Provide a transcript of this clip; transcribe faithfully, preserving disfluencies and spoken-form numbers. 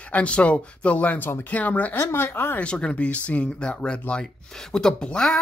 And so the lens on the camera and my eyes are gonna be seeing that red light. With the black